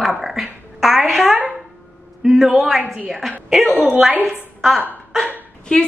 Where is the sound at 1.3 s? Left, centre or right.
Right.